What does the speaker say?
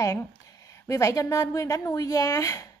Bạn. Vì vậy cho nên Quyên đã nuôi da.